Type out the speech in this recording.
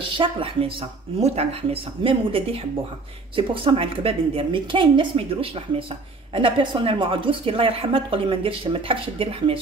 عشاق الحميصه، نموت على الحميصه، même ولادي يحبوها، c'est pour ça مع الكباب ندير. Mais كاين ناس ما يديروش الحميصه. أنا personnellement عجوزتي الله يرحمها تقول لي ما نديرش، ما تحبش دير الحميصه.